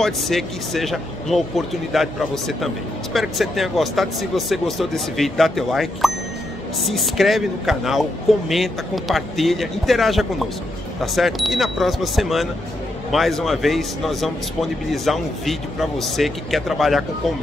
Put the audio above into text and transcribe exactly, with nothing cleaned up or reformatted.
Pode ser que seja uma oportunidade para você também. Espero que você tenha gostado. Se você gostou desse vídeo, dá teu like, se inscreve no canal, comenta, compartilha, interaja conosco, tá certo? E na próxima semana, mais uma vez, nós vamos disponibilizar um vídeo para você que quer trabalhar com comércio.